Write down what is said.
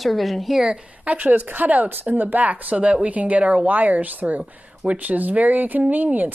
Revision here actually has cutouts in the back so that we can get our wires through, which is very convenient.